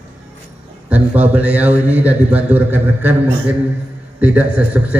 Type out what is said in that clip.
Tanpa beliau ini dan dibantu rekan-rekan mungkin tidak sesukses.